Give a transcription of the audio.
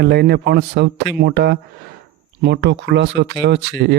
લઈને પણ સૌથી મોટો ખુલાસો થયો છે.